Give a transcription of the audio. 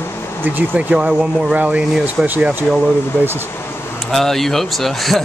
Did you think y'all had one more rally in you, especially after y'all loaded the bases? You hope so.